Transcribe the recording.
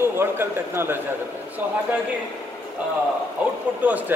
Vertical technology ಆಗುತ್ತೆ. So ಹಾಗಾಗಿ output ಅಷ್ಟೇ.